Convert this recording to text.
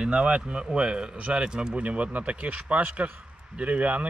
Жарить мы будем вот на таких шпажках деревянных.